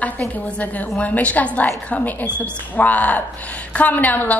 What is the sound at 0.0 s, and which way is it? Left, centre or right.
A woman's voice, centre.